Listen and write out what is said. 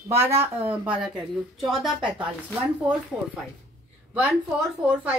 12 12 कह रही हूँ, 1445, 1445, 1445।